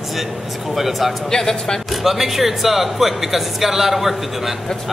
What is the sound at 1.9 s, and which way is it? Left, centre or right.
Speech, centre.